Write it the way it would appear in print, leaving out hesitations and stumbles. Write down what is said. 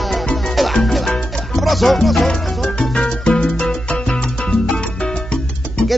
Abrazo.